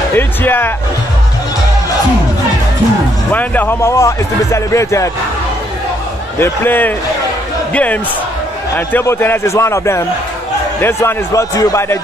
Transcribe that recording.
Each year, when the Homowo is to be celebrated, they play games, and table tennis is one of them. This one is brought to you by the